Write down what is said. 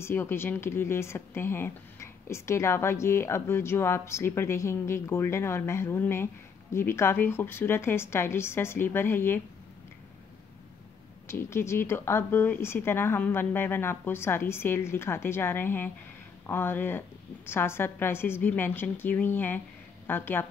किसी ओकेजन के लिए ले सकते हैं। इसके अलावा ये अब जो आप स्लीपर देखेंगे गोल्डन और महरून में, ये भी काफ़ी खूबसूरत है, स्टाइलिश सा स्लीपर है ये। ठीक है जी, तो अब इसी तरह हम one by one आपको सारी सेल दिखाते जा रहे हैं और साथ साथ प्राइसेस भी मेंशन की हुई हैं ताकि आप।